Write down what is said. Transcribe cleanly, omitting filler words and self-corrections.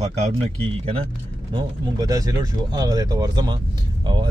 کارونه کیږي که نه. نو موږ به داسې لړ شو، هغه ځای ته ورځم او.